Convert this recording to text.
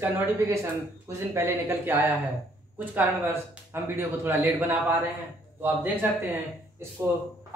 का नोटिफिकेशन कुछ दिन पहले निकल के आया है। कुछ कारणवश हम वीडियो को थोड़ा लेट बना पा रहे हैं, तो आप देख सकते हैं इसको।